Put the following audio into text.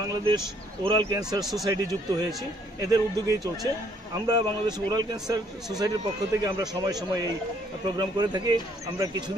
Bangladesh oral cancer society যুক্ত হয়েছি, এদের উদ্যোগেই চলছে। আমরা বাংলাদেশ ওরাল ক্যান্সার সোসাইটির পক্ষ থেকে আমরা সময় সময় এই প্রোগ্রাম করে থাকি। আমরা কিছুদিন।